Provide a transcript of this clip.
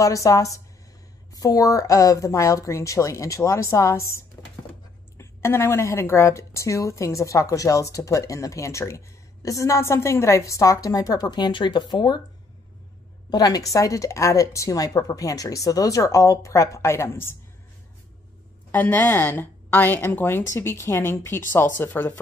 Sauce, 4 of the mild green chili enchilada sauce. And then I went ahead and grabbed 2 things of taco shells to put in the pantry. This is not something that I've stocked in my Prepper Pantry before, but I'm excited to add it to my Prepper Pantry. So those are all prep items. And then I am going to be canning peach salsa for the